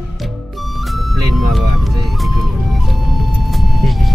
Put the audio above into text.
प्लेनमा अब हामी चाहिँ रिफ्युल गर्नुपर्छ।